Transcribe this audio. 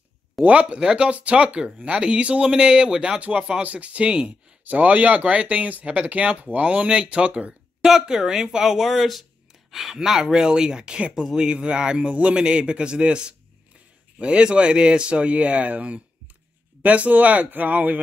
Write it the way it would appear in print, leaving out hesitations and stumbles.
Whoop, there goes Tucker. Now that he's eliminated, we're down to our final 16. So all y'all great things happen at the camp, we'll eliminate Tucker. Tucker, any final words? Not really. I can't believe I'm eliminated because of this. But it is what it is, so yeah. Best of luck. I don't even